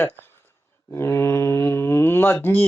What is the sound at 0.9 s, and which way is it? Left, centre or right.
Speech, left.